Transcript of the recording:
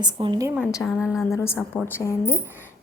చేసుకోండి. మన ఛానల్ అందరూ సపోర్ట్ చేయండి.